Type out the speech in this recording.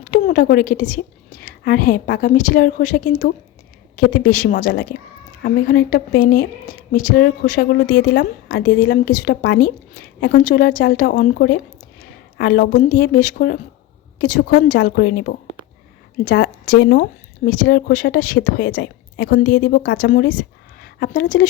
একটু মোটা করে কেটেছি। আর হ্যাঁ, পাকা মিষ্টি লাউয়ের খোসা কিন্তু খেতে বেশি মজা লাগে। আমি এখানে একটা প্যানে মিষ্টি লাউয়ের খোসাগুলো দিয়ে দিলাম আর দিয়ে দিলাম কিছুটা পানি। এখন চুলার জালটা অন করে আর লবণ দিয়ে বেশ করে কিছুক্ষণ জাল করে নেব, যেন মিষ্টি লাউয়ের খোসাটা সেদ্ধ হয়ে যায়। এখন দিয়ে দিব কাঁচামরিচ। আপনারা চাইলে